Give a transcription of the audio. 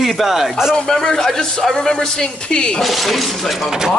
Bags. I don't remember. I remember seeing tea. My face is like on fire.